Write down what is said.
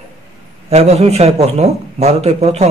1.6 প্রশ্ন, ভারতের প্রথম